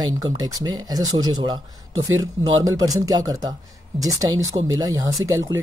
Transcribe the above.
Income tax में, ऐसा सोचो थोड़ा। तो फिर नॉर्मल पर्सन क्या करता, जिस टाइम इसको मिला यहाँ से कैलकुलेट।